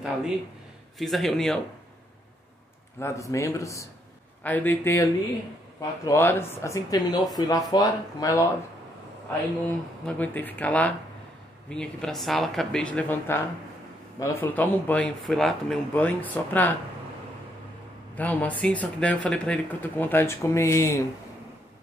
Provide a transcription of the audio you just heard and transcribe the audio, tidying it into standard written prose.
Tá ali, fiz a reunião lá dos membros. Aí eu deitei ali, 4 horas. Assim que terminou, fui lá fora com My Love. Aí não aguentei ficar lá. Vim aqui pra sala, acabei de levantar. Mas ela falou: "Toma um banho." Fui lá, tomei um banho só pra dar uma assim. Só que daí eu falei pra ele que eu tô com vontade de comer.